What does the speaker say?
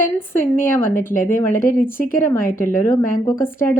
Friends, ഇന്ന് ഞാൻ വന്നിട്ടുള്ളത് വളരെ രുചികരമായിട്ടുള്ളൊരു മാംഗോ കസ്റ്റാർഡ്.